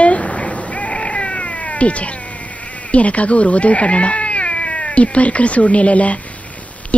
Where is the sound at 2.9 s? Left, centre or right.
Left.